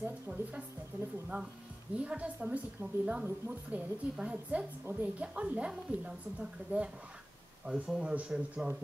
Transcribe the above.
På de fleste telefonene. Vi har testa musikkmobilene opp mot flere typer headset, og det er ikke alle mobilene som takler det. iPhone høres helt klart.